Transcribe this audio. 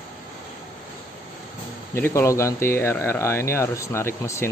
Jadi kalau ganti RRA ini harus narik mesin.